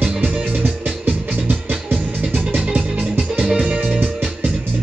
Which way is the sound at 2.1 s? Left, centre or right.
Centre.